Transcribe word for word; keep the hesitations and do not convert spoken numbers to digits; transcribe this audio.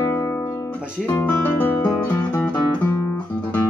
다시.